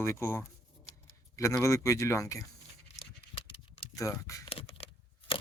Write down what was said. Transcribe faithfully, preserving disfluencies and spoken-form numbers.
Великого, для невеликої ділянки. Так.